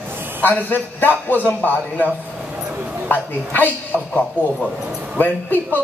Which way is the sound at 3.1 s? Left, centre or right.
Left.